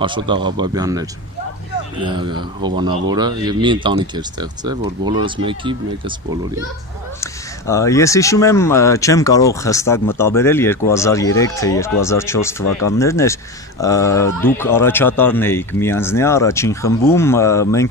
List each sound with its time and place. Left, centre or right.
0.0 s speech: centre
7.2 s speech: centre